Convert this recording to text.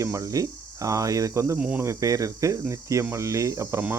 மல்லி. இதுக்கு வந்து 3 பேர் இருக்குது. நித்திய மல்லி, அப்புறமா.